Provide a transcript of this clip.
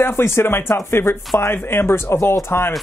Definitely sit at my top favorite 5 ambers of all time.